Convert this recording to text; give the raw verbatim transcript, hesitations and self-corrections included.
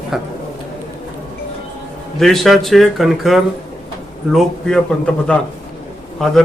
देशाचे कणखर लोकप्रिय पंतप्रधान आदरणीय.